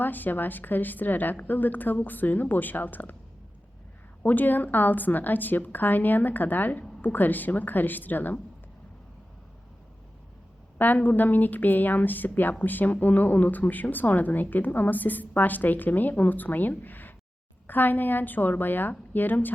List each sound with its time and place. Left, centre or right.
0.0 s speech: left
4.2 s speech: left
10.8 s speech: left